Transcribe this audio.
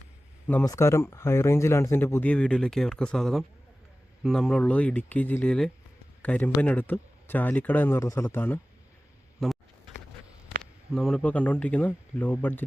നമസ്കാരം, high range ലാൻഡ്സിന്റെ പുതിയ വീഡിയോയിലേക്ക് ഏവർക്കും സ്വാഗതം. നമ്മളുള്ളത് ഇടുക്കി ജില്ലയിലെ കരിമ്പനടുത്ത് ചാലിക്കട എന്ന് പറഞ്ഞ സ്ഥലത്താണ്. നമ്മളിപ്പോൾ കണ്ടുകൊണ്ടിരിക്കുന്ന ലോ ബഡ്ജറ്റ്.